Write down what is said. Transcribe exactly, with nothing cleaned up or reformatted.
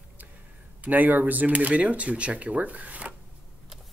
Now you are resuming the video to check your work.